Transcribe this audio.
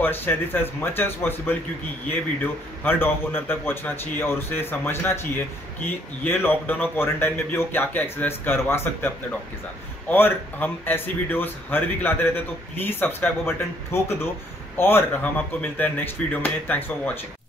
और share this as much as possible, क्योंकि ये वीडियो हर डॉग ओनर तक पहुंचना चाहिए और उसे समझना चाहिए कि ये लॉकडाउन और क्वारंटाइन में भी वो क्या क्या एक्सरसाइज करवा सकते हैं अपने डॉग के साथ। और हम ऐसी वीडियोस हर वीक लाते रहते हैं, तो please subscribe button ठोक दो और हम आपको मिलते हैं नेक्स्ट वीडियो में। Thanks for watching.